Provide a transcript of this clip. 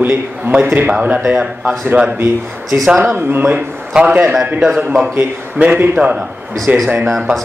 गुलि मैत्री भावना तयाः आशीर्वाद बी। झीसं नं थः काय् म्ह्याय्‌पिन्त जक मखु कि मेपिन्त नं, विशेष यानाः पासा।